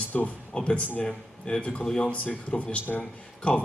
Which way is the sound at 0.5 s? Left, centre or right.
Left.